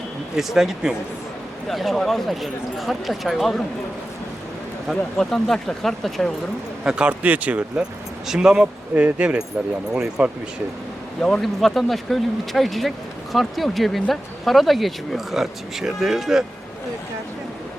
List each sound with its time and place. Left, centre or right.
0.3 s speech: centre
4.9 s speech: centre
6.8 s speech: centre
8.3 s speech: centre
11.2 s speech: centre